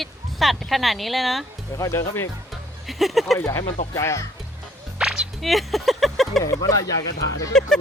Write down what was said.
สัตว์ขนาดนี้เลยนะ ค่อยๆเดินเข้าไปอีกค่อยๆอย่าให้มันตกใจอ่ะเนี่ยเห็นว่าลายยายกระถาเนี่ยก็กลัว